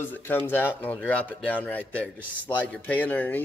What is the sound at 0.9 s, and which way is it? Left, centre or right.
A man's voice, left.